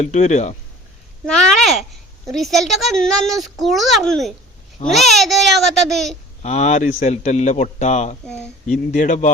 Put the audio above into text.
വരിക. നാളെ റിസൾട്ട് ഒക്കെ ഇന്നു സ്കൂള് തുറന്ന്. നിങ്ങൾ ഏത് ലോകത്തത്? ആ റിസൾട്ടല്ല പൊട്ടാ, ഇന്ത്യയുടെ.